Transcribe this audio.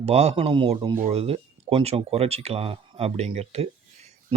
வாகனம் ஓட்டும் பொழுது கொஞ்சம் குறைச்சிக்கலாம் அப்படிங்கிறது.